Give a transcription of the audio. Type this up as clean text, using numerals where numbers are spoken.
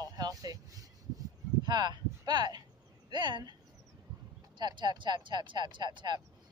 Healthy. But then, tap, tap, tap, tap, tap, tap, tap.